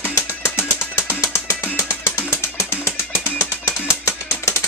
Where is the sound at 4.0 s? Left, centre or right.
Left.